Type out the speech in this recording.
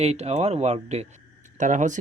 8 hour work day. তারা হচ্ছে।